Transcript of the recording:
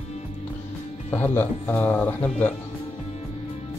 فهلا رح نبدأ.